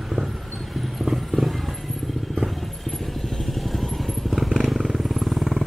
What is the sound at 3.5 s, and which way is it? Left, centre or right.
Vehicle, centre.